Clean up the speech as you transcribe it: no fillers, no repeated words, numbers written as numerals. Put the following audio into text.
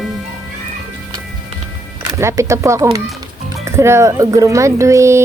Lapit na po ako graduate.